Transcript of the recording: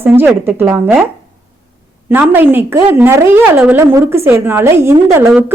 செஞ்சு எடுத்துக்கலாங்க. நம்ம இன்னைக்கு நிறைய அளவில் முறுக்கு செய்யறதுனால இந்த அளவுக்கு.